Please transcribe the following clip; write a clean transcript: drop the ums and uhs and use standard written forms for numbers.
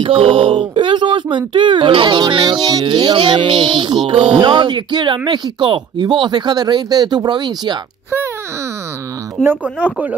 Eso es mentira. Alemania quiere a México. Nadie quiere a México. Y vos deja de reírte de tu provincia. No conozco los